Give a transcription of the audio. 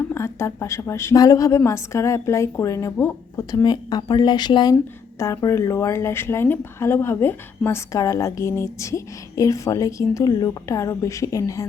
আর তার পাশাপাশি ভালোভাবে মাস্কারা অ্যাপ্লাই করে নেব। প্রথমে আপার ল্যাশ লাইন, তারপরে লোয়ার ল্যাশ লাইনে ভালোভাবে মাস্কারা লাগিয়ে নিচ্ছি। এর ফলে কিন্তু লুকটা আরও বেশি এনহ্যান্স।